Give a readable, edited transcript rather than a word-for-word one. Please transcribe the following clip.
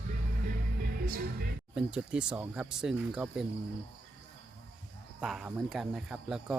เป็นจุดที่2ครับ ซึ่งก็เป็น ป่าเหมือนกันนะครับ แล้วก็